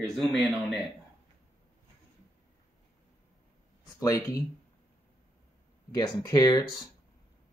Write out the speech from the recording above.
Here, zoom in on that. It's flaky. You got some carrots.